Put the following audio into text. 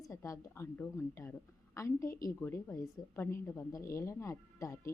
శతాబ్దం అంటూ ఉంటారు. అంటే ఈ గుడి వయసు 1200 ఏళ్ళ దాటి.